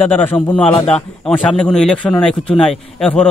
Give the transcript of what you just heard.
চিন্তাধারা সম্পূর্ণ আলাদা। এখন সামনে কোনো ইলেকশনও নাই, কিচ্ছু নাই। এরপরও।